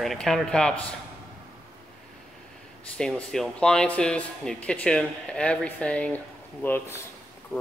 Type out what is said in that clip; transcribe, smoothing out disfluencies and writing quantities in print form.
Granite countertops, stainless steel appliances, new kitchen, everything looks great.